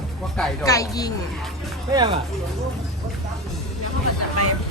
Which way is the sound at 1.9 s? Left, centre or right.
Centre.